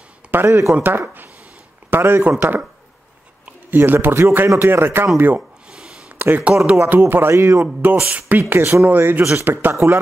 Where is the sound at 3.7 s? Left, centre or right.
Right.